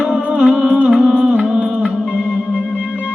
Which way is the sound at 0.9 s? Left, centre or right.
Centre.